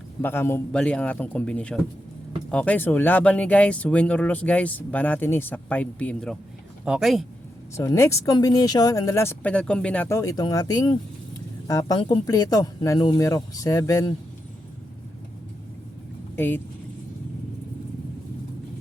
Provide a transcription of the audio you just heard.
Baka mo bali ang atong combination. Okay, so laban ni guys, win or lose guys, banati ni sa 5 PM draw. Okay, so next combination and the last final combinato, itong ating pangkumpleto na numero 7, 8,